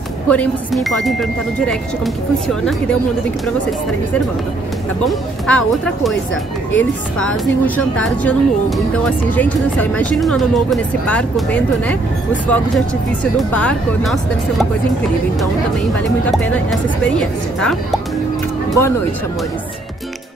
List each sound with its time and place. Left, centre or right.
0.3 s a woman's voice: centre
5.0 s a woman's voice: centre
16.3 s a woman's voice: centre